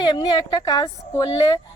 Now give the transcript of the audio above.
এমনি একটা কাজ করলে।